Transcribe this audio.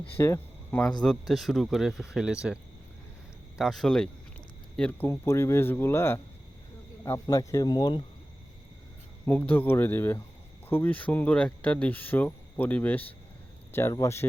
সে মাছ ধরতে শুরু করে ফেলেছে। তা আসলেই এরকম পরিবেশগুলা আপনাকে মন মুগ্ধ করে দিবে। খুবই সুন্দর একটা দৃশ্য, পরিবেশ চারপাশে।